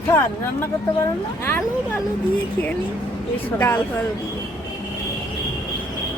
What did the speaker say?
খান, রান্না করতে পারেন না? আলু বালু দিয়ে খেয়ে নি, ডাল ফাল দিয়ে।